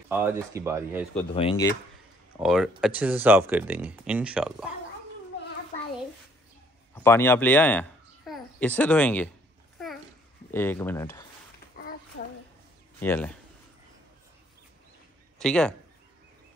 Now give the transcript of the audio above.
आज इसकी बारी है, इसको धोएंगे और अच्छे से साफ़ कर देंगे इंशाल्लाह। पानी आप ले आए हैं? हाँ। इससे धोएंगे? हाँ। एक मिनट, ये लें, ठीक है।